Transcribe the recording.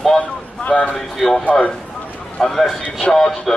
One family to your home unless you charge them.